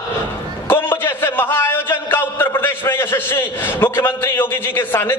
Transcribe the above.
कुंभ जैसे महाआयोजन का उत्तर प्रदेश में यशस्वी मुख्यमंत्री योगी जी के सानिध्य।